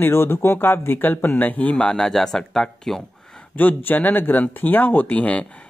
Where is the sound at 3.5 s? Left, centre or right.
Left.